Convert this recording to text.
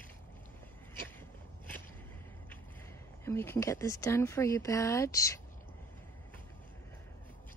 And we can get this done for you, Badge.